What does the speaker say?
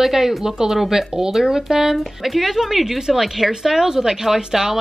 Like I look a little bit older with them. If you guys want me to do some like hairstyles with like how I style